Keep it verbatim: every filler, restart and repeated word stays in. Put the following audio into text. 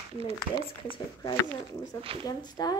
Move this because her present was up against that.